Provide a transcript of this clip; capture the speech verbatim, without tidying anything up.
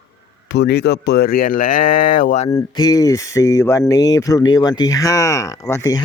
พรุ่งนี้ก็เปิดเรียนแล้ววันที่สี่วันนี้พรุ่งนี้วันที่ห้าวันที่